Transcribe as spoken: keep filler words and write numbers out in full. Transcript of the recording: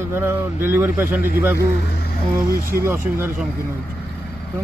ଧର delivery patient ଯିବାକୁ ବି ସିଏ ବି ଅସୁବିଧାର ସମ୍ମୁଖୀନ ହେଉଛି। ତେଣୁ।